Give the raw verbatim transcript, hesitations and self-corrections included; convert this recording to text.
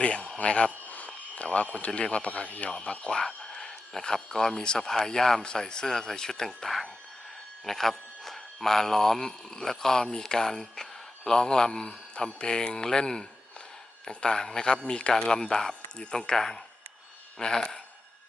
เหรี่ยงนะครับ แต่ว่าควรจะเรียกว่าปกาเกอะญอมากกว่า นะครับ ก็มีสะพายย่ามใส่เสื้อใส่ชุดต่างๆนะครับ มาล้อมแล้วก็มีการ ร้องรำทำเพลงเล่น ต่างๆนะครับ มีการลำดาบอยู่ตรงกลาง นะฮะ